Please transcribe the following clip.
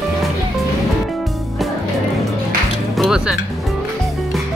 Pull us in.